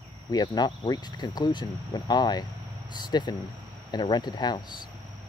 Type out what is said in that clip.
We have not reached conclusion when I stiffen in a rented house.